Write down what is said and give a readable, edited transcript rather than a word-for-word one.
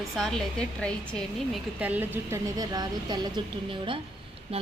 సార్లు అయితే ట్రై చేయండి, మీకు తెల్ల జుట్టు అనేది రాదు. తెల్ల జుట్టు కూడా.